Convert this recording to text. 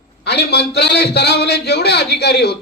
आणि मंत्रालय स्तरावर जेवढे अधिकारी होते.